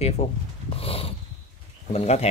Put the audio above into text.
Tia phun. Mình có thể.